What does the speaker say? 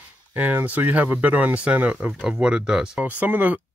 And so you have a better understanding of what it does. So some of the